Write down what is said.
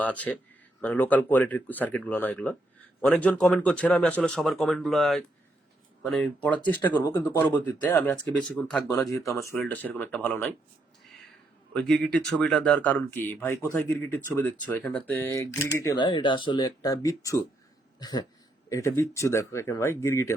আছে, মানে লোকাল কোয়ালিটির সার্কিটগুলো না এগুলো। অনেকজন কমেন্ট করছেন, আমি আসলে সবার কমেন্টগুলো মানে পড়ার চেষ্টা করব, কিন্তু পরবর্তীতে। আমি আজকে বেশিক্ষণ থাকবো না, যেহেতু আমার শরীরটা সেরকম একটা ভালো নাই। ওই গিরগিটির ছবিটা দেওয়ার কারণ কি ভাই? কোথায় গিরগিটির ছবি দেখছো? এখানটাতে গিরগিটে না, এটা আসলে একটা বিচ্ছু। এটা বিচ্ছু, দেখো এখানে ভাই, গিরগিটে।